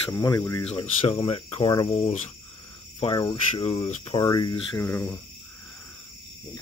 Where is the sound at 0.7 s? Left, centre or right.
Left.